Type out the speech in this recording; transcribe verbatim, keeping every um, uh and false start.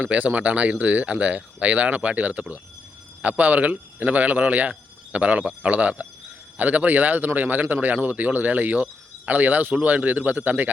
பேச மாட்டானா என்று அந்த வயதான பாட்டி வருத்தப்படுவார். அப்பா அவர்கள், என்னப்பா வேலை பரவாயில்லையா? பரவாயில்லப்பா, அவ்வளோதான் வார்த்தை. அதுக்கப்புறம் ஏதாவது தன்னுடைய மகன் தன்னுடைய அனுபவத்தையோ அல்லது வேலையோ அல்லது ஏதாவது சொல்லுவா என்று எதிர்பார்த்து தந்தை.